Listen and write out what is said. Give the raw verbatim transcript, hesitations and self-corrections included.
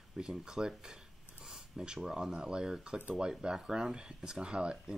We can click, make sure we're on that layer, click the white background. It's gonna highlight the